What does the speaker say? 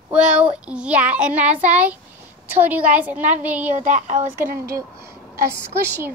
Well, yeah, and as I told you guys in that video that I was going to do a squishy